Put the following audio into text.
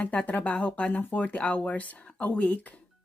Nagtatrabaho ka ng 40 hours a week.